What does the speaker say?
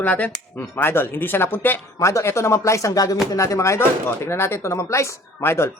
Natin. Mga idol, hindi siya napunti. Mga idol, ito naman pliers ang gagamitin natin, mga idol. O, tignan natin ito naman pliers, mga idol.